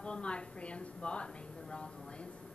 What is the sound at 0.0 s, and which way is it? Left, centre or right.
A woman's voice, left.